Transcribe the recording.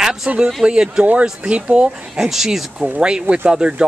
Absolutely adores people, and she's great with other dogs.